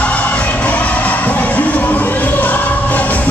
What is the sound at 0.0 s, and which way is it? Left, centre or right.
Music, left.